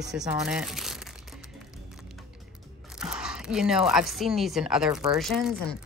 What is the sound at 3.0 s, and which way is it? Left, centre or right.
A woman's voice, centre.